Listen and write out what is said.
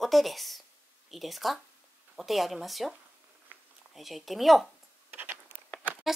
お手です。いいですか？お手やりますよ。はい、じゃあ行ってみよう。皆